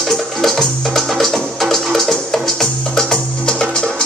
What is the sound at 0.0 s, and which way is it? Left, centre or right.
Music, centre.